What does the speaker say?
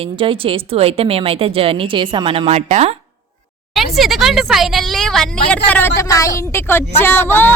Enjoy చేస్తూ అయితే మేమైతే జర్నీ చేసామన్నమాట. ఫ్రెండ్స్, ఇదిగోండి ఫైనల్లీ 1 ఇయర్ తర్వాత మా ఇంటికి వచ్చాము.